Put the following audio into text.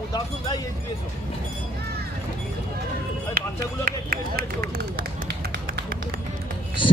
দাসুন ভাই, এদিকে এসো। বাচ্চাগুলোকে একটু এনকারেজ করুন।